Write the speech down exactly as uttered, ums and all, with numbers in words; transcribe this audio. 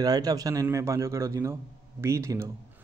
Right option هن ۾ پنهنجو ڪهڙو ٿيندو؟ بي ٿيندو.